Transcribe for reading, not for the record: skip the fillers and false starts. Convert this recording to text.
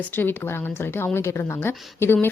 Guest வீட்டுக்கு வராங்கன்னு சொல்லிட்டு அவங்களும் கேட்டிருந்தாங்க. இதுவுமே.